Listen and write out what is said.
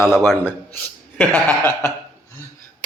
आला भांडण.